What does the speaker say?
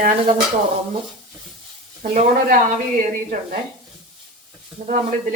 ഞാനിതങ്ങ് തുറന്നു, നല്ലോണം ഒരു ആവി കയറിയിട്ടുണ്ടേ. എന്നിട്ട് നമ്മളിതിൽ.